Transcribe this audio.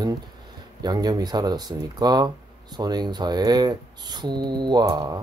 양념이 사라졌으니까 선행사의 수와.